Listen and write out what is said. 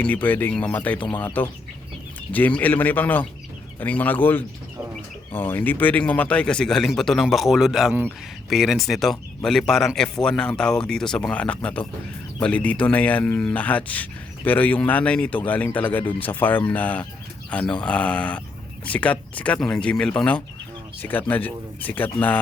Hindi pwedeng mamatay itong mga to. GML man pang no. Kaning mga gold. Oh, hindi pwedeng mamatay kasi galing pa to ng Bacolod ang parents nito. Bali parang F1 na ang tawag dito sa mga anak na to. Bali dito na yan na-hatch. Pero yung nanay nito galing talaga dun sa farm na ano, sikat sikat ng GML pang no. Sikat na.